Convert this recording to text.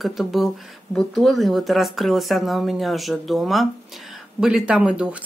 Это был бутон, и вот раскрылась она у меня уже дома. Были там и